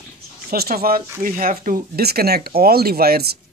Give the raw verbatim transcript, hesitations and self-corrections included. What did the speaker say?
First of all, we have to disconnect all the wires.